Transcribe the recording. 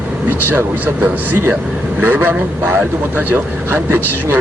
위치하고 있었던 시리아, 레바논 말도 못하죠. 한때 지중해.